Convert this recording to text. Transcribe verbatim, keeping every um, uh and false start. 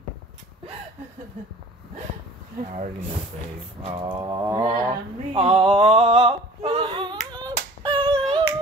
I already know, babe. Aww. Aww.